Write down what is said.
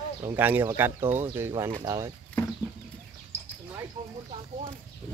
ក្រុមការងារបង្កាត់គោគឺបានមកដល់ហើយ។ តម្លៃធំមុន3000។